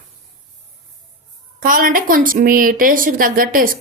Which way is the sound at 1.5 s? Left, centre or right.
Right.